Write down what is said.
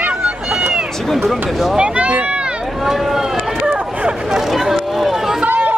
지금 누르면 되죠.